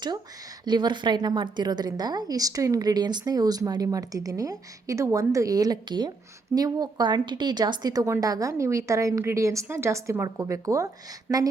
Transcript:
Liver ಫ್ರೈನ ಮಾಡ್ತಿರೋದ್ರಿಂದ ಇಷ್ಟು ಇಂಗ್ರೀಡಿಯೆಂಟ್ಸ್ನ use ಮಾಡಿ ಮಾಡ್ತಿದ್ದೀನಿ. ಇದು ಒಂದು ಏಲಕ್ಕಿ. ನೀವು ಕ್ವಾಂಟಿಟಿ ಜಾಸ್ತಿ ತೊಗೊಂಡಾಗ ನೀವು ಈ ಥರ ಇಂಗ್ರೀಡಿಯೆಂಟ್ಸ್ನ ಜಾಸ್ತಿ ಮಾಡ್ಕೋಬೇಕು. ನಾನು.